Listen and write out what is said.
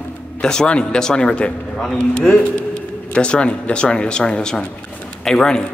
That's Ronnie. That's Ronnie right there. Hey, Ronnie, you good? That's Ronnie. That's Ronnie. That's Ronnie. That's Ronnie. Hey, Ronnie.